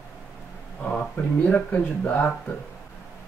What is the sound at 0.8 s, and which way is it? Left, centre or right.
Speech, left.